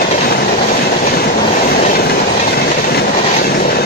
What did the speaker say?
(no speech)